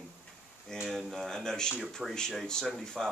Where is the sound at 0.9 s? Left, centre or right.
Centre.